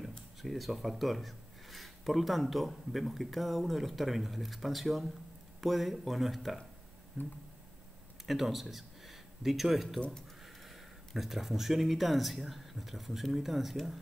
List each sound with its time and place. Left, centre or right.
0.4 s speech: centre
9.9 s speech: left
10.4 s speech: centre